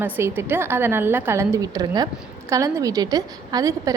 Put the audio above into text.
சேர்த்துட்டு அதை நல்லா கலந்து விட்டுருங்க. கலந்து விட்டுட்டு அதுக்கு பிறகு.